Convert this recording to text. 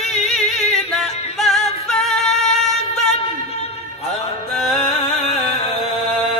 مفازا. حدائق.